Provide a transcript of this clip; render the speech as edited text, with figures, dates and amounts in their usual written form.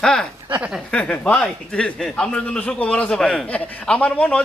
হ্যাঁ ভাই, আপনার জন্য সুখবর আছে ভাই। আমার মনে হয়।